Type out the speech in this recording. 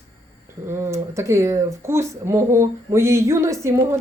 Такий вкус моєї юності, мого.